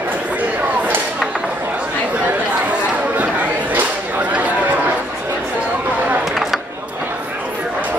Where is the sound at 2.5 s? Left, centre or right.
Right.